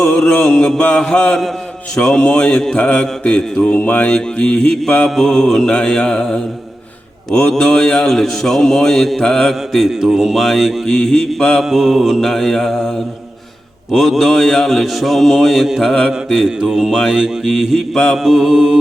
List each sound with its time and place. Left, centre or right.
0.0 s mantra: centre
0.9 s a man's voice: centre
3.8 s speech: left
4.1 s speech: centre
5.0 s a man's voice: centre
7.3 s a man's voice: centre
9.3 s mantra: centre
10.9 s a man's voice: centre
11.6 s mantra: centre
13.9 s mantra: centre
17.1 s a man's voice: centre
17.9 s a man's voice: centre
18.2 s a man's voice: centre